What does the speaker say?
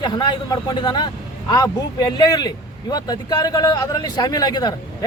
ಹಣ ಇದು ಮಾಡ್ಕೊಂಡಿದ್ದಾನ. ಆ ಭೂಪ್ ಎಲ್ಲೇ ಇರಲಿ, ಇವತ್ತು ಅಧಿಕಾರಿಗಳು ಅದರಲ್ಲಿ ಶಾಮೀಲಾಗಿದ್ದಾರೆ.